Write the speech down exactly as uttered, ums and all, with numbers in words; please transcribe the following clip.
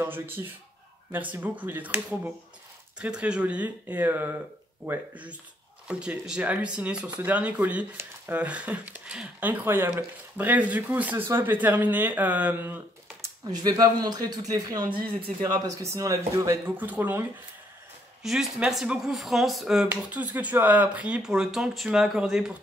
Je kiffe. Merci beaucoup, il est trop trop beau. Très très joli. Et euh, ouais, juste... Ok, j'ai halluciné sur ce dernier colis. Euh, incroyable. Bref, du coup, ce swap est terminé. Euh, je vais pas vous montrer toutes les friandises, et cetera. Parce que sinon la vidéo va être beaucoup trop longue. Juste, merci beaucoup France euh, pour tout ce que tu as appris, pour le temps que tu m'as accordé, pour